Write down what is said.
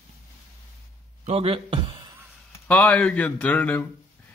Okay. You can turn him.